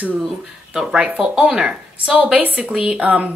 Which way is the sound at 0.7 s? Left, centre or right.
Right.